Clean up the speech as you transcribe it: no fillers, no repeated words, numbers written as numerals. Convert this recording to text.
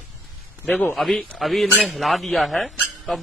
देखो अभी इनने हिला दिया है, तो अब।